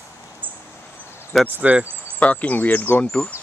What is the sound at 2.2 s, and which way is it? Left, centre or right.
Speech, left.